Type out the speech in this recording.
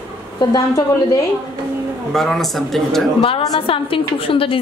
তো দামটা বলে দেই। 12 আনা সামথিং এটা। 12 আনা সামথিং, খুব সুন্দর।